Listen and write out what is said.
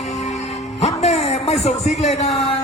ฮันแน่ไม่ส่งซิกเลยนะ